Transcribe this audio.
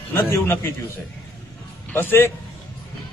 નથી એવું નક્કી થયું છે. પછી.